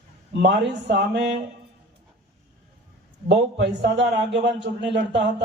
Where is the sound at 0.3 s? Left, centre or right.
Right.